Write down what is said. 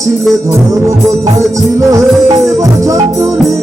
ছিলে, ধর্ম কোথায় ছিল হে? বসন্ত।